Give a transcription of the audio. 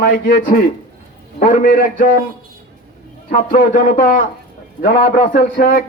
গিয়েছি। বর্মির একজন ছাত্র জনতা জনাব রাসেল শেখ।